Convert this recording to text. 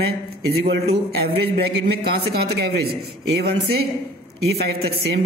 है, is equal to average bracket में कहां से कहां तक एवरेज, A1 से E5 तक सेम।